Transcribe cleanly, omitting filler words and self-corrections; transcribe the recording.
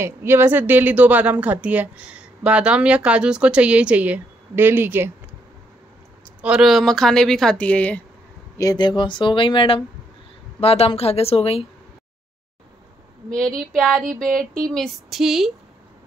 ये वैसे डेली 2 बादाम खाती है, बादाम या काजू उसको चाहिए ही चाहिए डेली के, और मखाने भी खाती है ये। ये देखो सो गई मैडम, बादाम खा के सो गई। मेरी प्यारी बेटी मिष्टी।